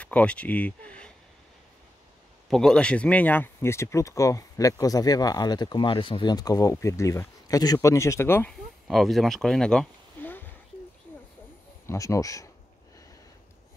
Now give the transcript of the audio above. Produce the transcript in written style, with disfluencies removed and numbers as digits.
W kość i pogoda się zmienia, jest cieplutko, lekko zawiewa, ale te komary są wyjątkowo upierdliwe. Kajtusiu, podniesiesz tego? O, widzę, masz kolejnego. Masz nóż.